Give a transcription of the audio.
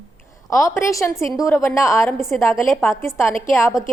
Operation ಸಿಂಧೂರವನ್ನ ಆರಂಭಿಸಿದಾಗಲೇ ಪಾಕಿಸ್ತಾನಕ್ಕೆ ಆ ಬಗ್ಗೆ.